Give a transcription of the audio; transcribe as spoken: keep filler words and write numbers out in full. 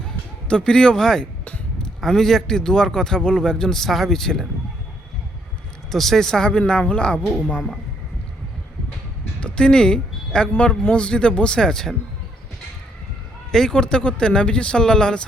তো প্রিয় ভাই, আমি যে একটি দোয়ার কথা বলবো, একজন সাহাবী ছিলেন, তো সেই সাহাবীর নাম হলো আবু উমামা। তো তিনি একবার মসজিদে বসে আছেন, এই করতে করতে নবীজি সাল্লাল্লাহু আলাইহি।